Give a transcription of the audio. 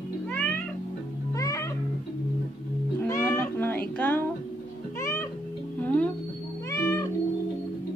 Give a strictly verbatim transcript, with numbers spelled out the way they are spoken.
Nanganak na ikaw? Hmm?